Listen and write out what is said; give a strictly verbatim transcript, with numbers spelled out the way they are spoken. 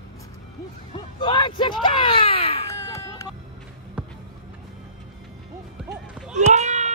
うわ、来た来た。うわ。